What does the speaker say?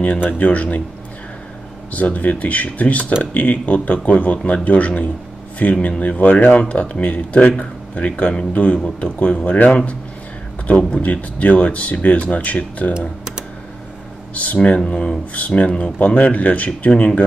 Надежный за 2300. И вот такой вот надежный фирменный вариант от Meritech. Рекомендую вот такой вариант. Кто будет делать себе, значит, сменную панель для чип-тюнинга.